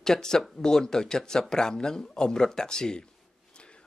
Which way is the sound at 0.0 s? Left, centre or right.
Centre.